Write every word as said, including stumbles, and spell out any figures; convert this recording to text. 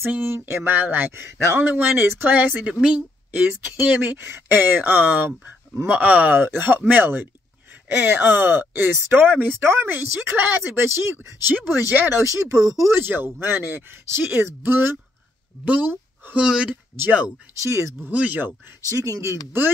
Seen in my life. The only one that's classy to me is Kimmy and um uh Melody. And uh, is Stormi. Stormi, she classy, but she she bougetto, she bujo, honey. She is boo boo hood Joe. She is bujo. She can get boo.